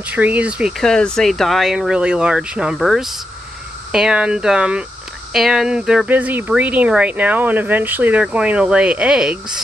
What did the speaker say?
Trees because they die in really large numbers. And they're busy breeding right now, and eventually they're going to lay eggs.